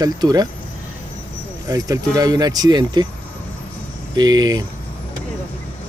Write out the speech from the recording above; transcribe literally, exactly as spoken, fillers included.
Altura, a esta altura hay un accidente. Eh,